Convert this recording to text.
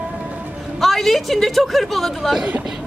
Aile içinde çok hırpaladılar.